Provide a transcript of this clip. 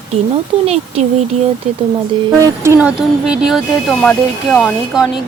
নতুন একটি ভিডিওতে তোমাদেরকে অনেক অনেক।